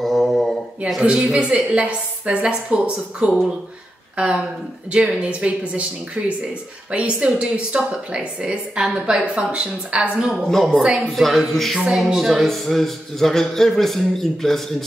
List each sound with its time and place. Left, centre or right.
0.0 s mantra: centre
1.1 s a man's voice: centre; by 10.1 s right
10.3 s a man's voice: centre